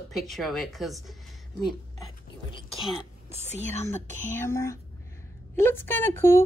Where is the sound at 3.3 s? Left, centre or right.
Right.